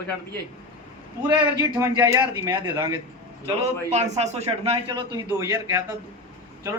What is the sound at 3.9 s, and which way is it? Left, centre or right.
A man's voice, right.